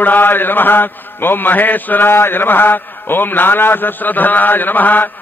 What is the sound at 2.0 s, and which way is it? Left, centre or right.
A man's voice, left.